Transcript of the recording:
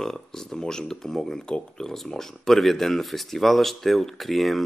за да можем да помогнем колкото е възможно. Първият ден на фестивала ще открием